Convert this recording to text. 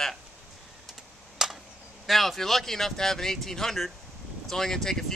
That. Now, if you're lucky enough to have an 1800, it's only going to take a few